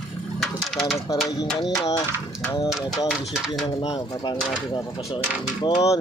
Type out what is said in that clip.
Tapos na tayo magpa-rigging kanina. Ngayon, ito ang disiplina naman kung paano natin papapasokin yung ibon.